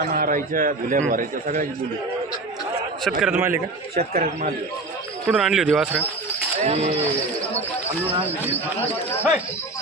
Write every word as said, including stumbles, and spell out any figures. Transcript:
मारायच्या, झुल्या भरायच्या, सगळ्याच बोली. शेतकऱ्याचं माल आहे का? शेतकऱ्याच माल आहे. कुठून आणली होती वासरं? हे.